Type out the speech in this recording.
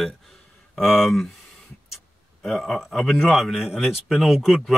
I've been driving it and it's been all good.